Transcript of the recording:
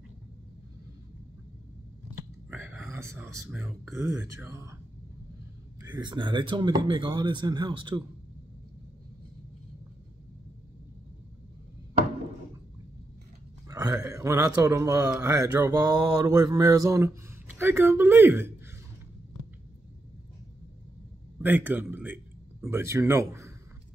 Man, the hot sauce smell good, y'all. Now, they told me they make all this in-house, too. When I told them I had drove all the way from Arizona, they couldn't believe it. They couldn't believe it. But you know,